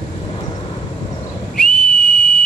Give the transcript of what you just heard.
(no speech)